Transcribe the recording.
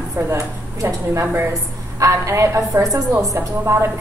For the potential new members. And at first I was a little skeptical about it.